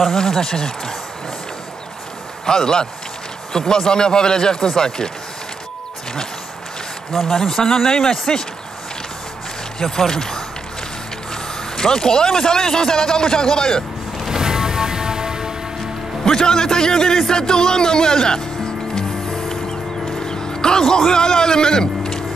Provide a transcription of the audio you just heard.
Karnını deşecektim. Hadi lan. Tutmasam yapabilecektin sanki. Lan benim senden neyim eksik? Yapardım. Lan kolay mı sanıyorsun sen adam bıçaklamayı? Bıçağın ete girdiğini hissettim ulan ben bu elde. Kan kokuyor hala elim benim.